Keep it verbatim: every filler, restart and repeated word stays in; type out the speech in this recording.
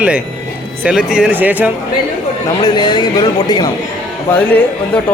അല്ലേ? സെലക്ട് ചെയ്തതിന് ശേഷം നമ്മൾ ഇതിൽ ഏതെങ്കിലും ബലൂൺ പൊട്ടിക്കണം. അപ്പോൾ അതിൽ എന്തോ.